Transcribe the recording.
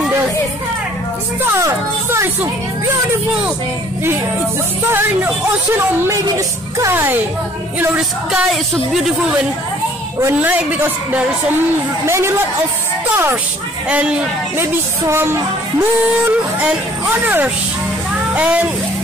The star is so beautiful. It's a star in the ocean or maybe the sky. You know, the sky is so beautiful when night because there is so many lot of stars and maybe some moon and others. And.